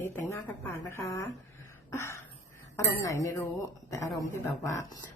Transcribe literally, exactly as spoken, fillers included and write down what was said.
แต่งหน้าทาปากนะคะ อ่ะ อารมณ์ไหนไม่รู้ แต่อารมณ์ที่แบบว่า